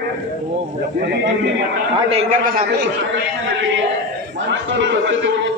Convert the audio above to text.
हाँ, टैंकर का सामने। मंच पर उपस्थित।